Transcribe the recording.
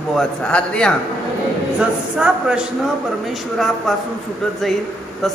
अनुभवाचा. हालेलुया. जसा प्रश्न परमेश्वरापासून सुटत जाईल.